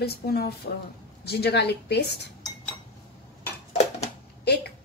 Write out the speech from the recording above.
Tablespoon of ginger garlic paste, एक